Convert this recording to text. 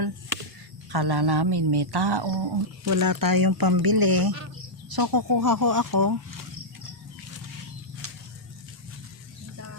Kala namin may tao. Wala tayong pambili. So kukuha ko ako.